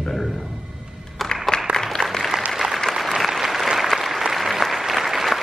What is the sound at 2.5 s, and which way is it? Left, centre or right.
Applause, centre.